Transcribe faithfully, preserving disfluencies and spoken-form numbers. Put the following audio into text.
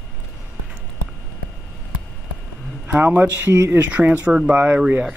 How much heat is transferred by a reaction?